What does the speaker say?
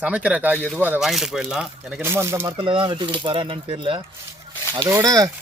சமைக்கிற காய் எதுவோ அதை வாங்கிட்டு போயிடலாம். எனக்கு என்னமோ அந்த மரத்தில் தான் வெட்டி கொடுப்பாரா என்னன்னு தெரியல. அதோட.